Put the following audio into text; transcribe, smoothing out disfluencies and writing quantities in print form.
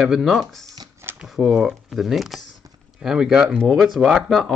Kevin Knox for the Knicks. And we got Moritz Wagner.